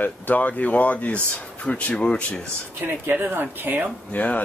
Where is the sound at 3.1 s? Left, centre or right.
Right.